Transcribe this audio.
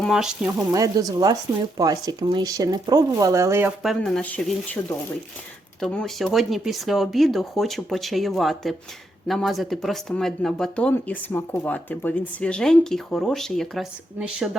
Домашнього меду з власної пасіки. Ми ще не пробували, але я впевнена, що він чудовий. Тому сьогодні після обіду хочу почаювати, намазати просто мед на батон і смакувати, бо він свіженький, хороший, якраз нещодавно.